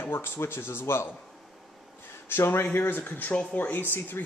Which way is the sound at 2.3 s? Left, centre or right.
Left.